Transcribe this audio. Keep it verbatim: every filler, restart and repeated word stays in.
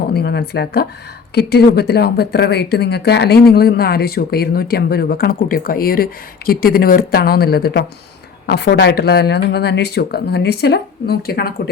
നിങ്ങൾ മനസ്സിലാക്കുക. കിറ്റ് രൂപത്തിലാവുമ്പോൾ എത്ര റേറ്റ് നിങ്ങൾക്ക്, അല്ലെങ്കിൽ നിങ്ങൾ ഒന്ന് ആലോചിച്ച് നോക്കുക, ഇരുന്നൂറ്റി അമ്പത് രൂപ കണക്കൂട്ടി വെക്കുക. ഈ ഒരു കിറ്റ് ഇതിന് വെർത്താണോ എന്നുള്ളത് കേട്ടോ. അഫോർഡ് ആയിട്ടുള്ളതല്ല, നിങ്ങൾ അന്വേഷിച്ച് നോക്കുക. അന്വേഷിച്ചാൽ നോക്കിയ കണക്കൂട്ടി.